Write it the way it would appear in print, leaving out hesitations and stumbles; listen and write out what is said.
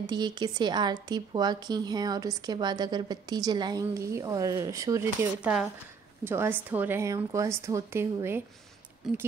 दिए के से आरती बुआ की हैं और उसके बाद अगरबत्ती जलाएंगी और सूर्य देवता जो अस्त हो रहे हैं उनको अस्त होते हुए उनकी।